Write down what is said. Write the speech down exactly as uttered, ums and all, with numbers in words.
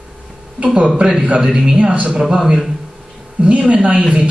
După predica de dimineață, probabil, nimeni n-a invitat.